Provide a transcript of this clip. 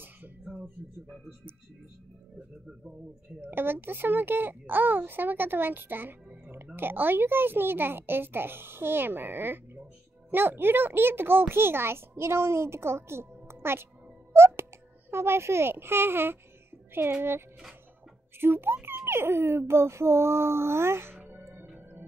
And thousands of other species that have evolved here. And what did someone get? Oh, someone got the wrench done. Okay, all you guys need is the hammer. No, you don't need the gold key, guys. You don't need the gold key. Watch. Whoop! I'll buy through it. Haha. You put it here before.